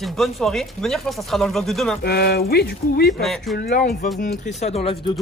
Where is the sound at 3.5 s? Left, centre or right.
Left.